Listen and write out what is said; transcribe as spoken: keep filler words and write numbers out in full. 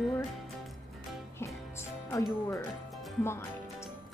Your hands or your mind.